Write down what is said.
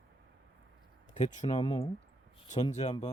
대추나무 전지 한번.